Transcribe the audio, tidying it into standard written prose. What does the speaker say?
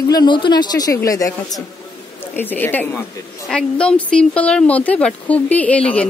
এগুলো নতুন আসছে সেগুলোই দেখাচ্ছি। এই যে এটা একদম সিম্পলের মধ্যে বাট খুবই এলিগেন্ট।